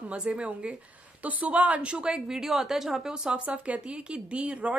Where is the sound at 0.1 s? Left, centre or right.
Right; by 3.3 s centre.